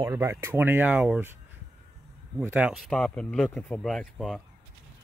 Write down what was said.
About 20 hours without stopping looking for Blackspot.